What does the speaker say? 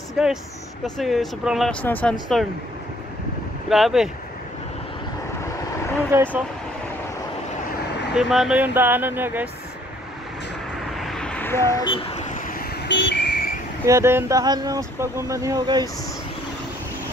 Guys, kasi sobrang lakas ng sandstorm. Grabe. Oh guys, oh. Di mano yung daanan niya, guys. Grabe. Kaya dahan-dahan lang sa pagmamaniho, guys.